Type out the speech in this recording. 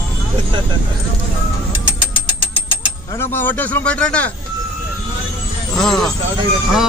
మా వడ్డేశ్వరం బయట రండి.